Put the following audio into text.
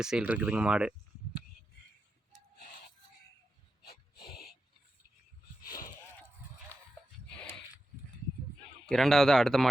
Sale இருக்குதுங்க மாடு. இரண்டாவது அடுத்த மாடு.